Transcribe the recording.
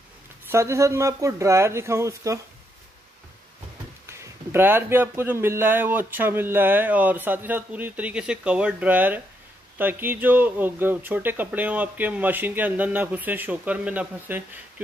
साथ ही साथ मैं आपको ड्रायर दिखाऊं, इसका ड्रायर भी आपको जो मिल रहा है वो अच्छा मिल रहा है और साथ ही साथ पूरी तरीके से कवर्ड ड्रायर है, ताकि जो छोटे कपड़े हों आपके मशीन के अंदर ना घुसे, शोकर में ना फंसे।